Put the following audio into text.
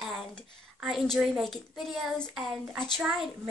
and I enjoy making videos, and I tried